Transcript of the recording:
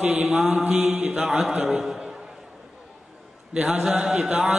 के इमाम की इताअत करो। लिहाजा इताअत।